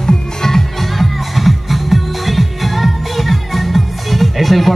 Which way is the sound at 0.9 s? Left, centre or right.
Centre.